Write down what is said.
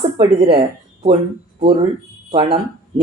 ஆசைப்படுகிற பொன், பொருள், பணம்.